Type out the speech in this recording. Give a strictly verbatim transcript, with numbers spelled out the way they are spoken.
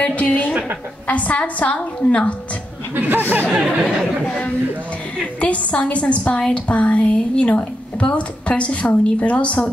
We're doing a sad song, not. Um, this song is inspired by, you know, both Persephone but also.